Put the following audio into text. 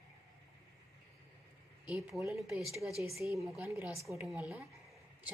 ఈ పూలను పేస్ట్గా చేసి ముఖానికి రాసుకోవటం వల్ల.